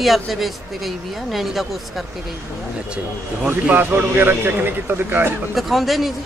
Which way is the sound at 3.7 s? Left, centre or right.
Right.